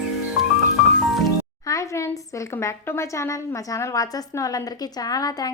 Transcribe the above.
Hi friends, welcome back to my channel. మా channel watch చేస్తున్న వాళ్ళందరికీ చాలా thanks.